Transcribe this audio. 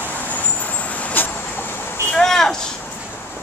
Fish!